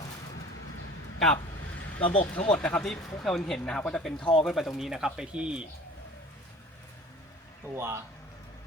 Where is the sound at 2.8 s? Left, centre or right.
Centre.